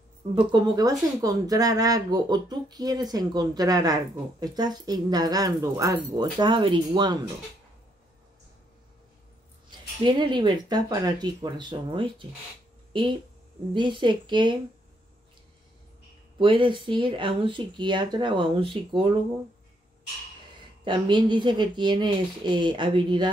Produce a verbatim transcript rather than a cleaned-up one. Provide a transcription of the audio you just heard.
Como que vas a encontrar algo o tú quieres encontrar algo. Estás indagando algo, estás averiguando. Viene libertad para ti, corazón, ¿oíste? Y dice que puedes ir a un psiquiatra o a un psicólogo. También dice que tienes eh, habilidad.